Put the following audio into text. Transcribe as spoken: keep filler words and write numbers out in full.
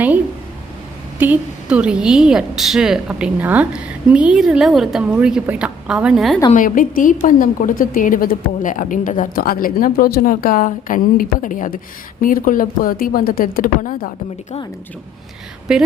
தீத்துரியற்று அப்படின்னா நீரில் ஒருத்தன் மூழ்கி போயிட்டான், அவனை நம்ம எப்படி தீப்பந்தம் கொடுத்து தேடுவது போல அப்படின்றது அர்த்தம். அதில் எதுனா பிரயோஜனம் இருக்கா? கண்டிப்பாக கிடையாது. நீருக்குள்ளே இப்போ தீப்பந்தத்தை எடுத்துகிட்டு போனால் அது ஆட்டோமேட்டிக்காக அணைஞ்சிரும். பெரு.